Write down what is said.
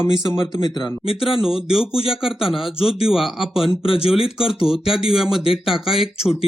स्वामी समर्थ मित्रांनो, देवपूजा करताना जो दिवा आपण प्रज्वलित करतो त्या दिव्यामध्ये टाका एक छोटी.